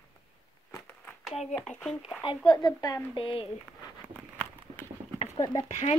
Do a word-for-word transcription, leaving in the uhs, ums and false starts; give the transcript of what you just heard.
Guys, I think I've got the bamboo. I've got the pan.